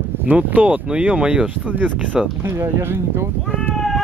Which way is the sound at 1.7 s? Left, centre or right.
Right.